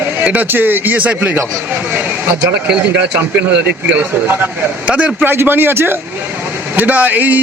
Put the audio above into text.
এটা হচ্ছে ESI playground. আর যারা খেলছেন, যারা চ্যাম্পিয়ন হয়, তাদের কি ব্যবস্থা রয়েছে? তাদের প্রাইজ মানি আছে, যেটা এই।